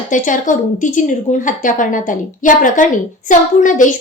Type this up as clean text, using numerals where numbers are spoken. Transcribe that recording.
अत्याचार करून तिची निर्घृण हत्या करण्यात आली. या प्रकरणी संपूर्ण देश.